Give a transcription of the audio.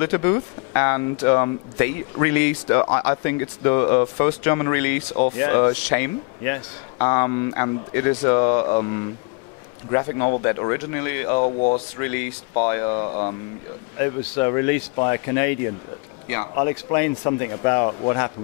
Booth, and they released, I think it's the first German release of Shame. Yes. And it is a graphic novel that originally was released by It was released by a Canadian. Yeah. I'll explain something about what happened.